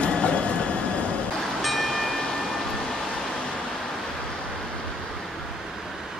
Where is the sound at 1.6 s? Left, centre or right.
Centre.